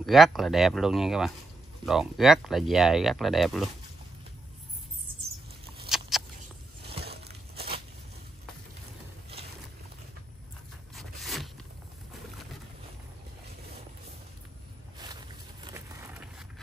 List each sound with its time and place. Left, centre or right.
0.0 s speech: centre
5.9 s mouse: centre
7.1 s crushing: right
11.0 s zipper: centre
15.0 s vehicle: centre